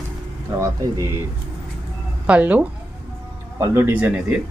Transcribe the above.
తర్వాత ఇది పళ్ళు. పళ్ళు డిజైన్ ఇది.